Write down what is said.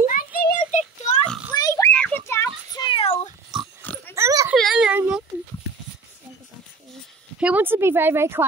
Who wants to be very, very quiet?